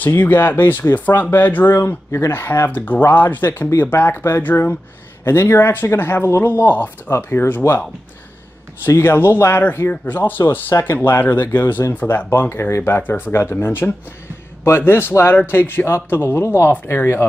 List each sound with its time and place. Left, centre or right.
0.0 s speech: left
6.4 s speech: left
9.0 s speech: left
12.3 s speech: left
13.0 s speech: left
13.3 s speech: left